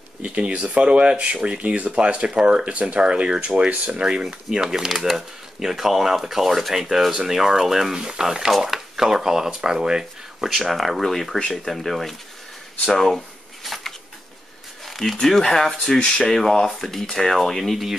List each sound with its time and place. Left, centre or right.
0.2 s speech: right; by 8.0 s centre
8.0 s speech: right
8.3 s speech: centre
10.4 s speech: centre
13.7 s a sound: centre
15.2 s speech: centre